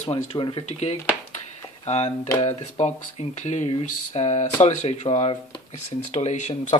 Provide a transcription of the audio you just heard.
This one is 250 gig, and this box includes solid state drive, its installation.